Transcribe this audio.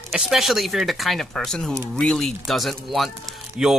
Especially if you're the kind of person who really doesn't want your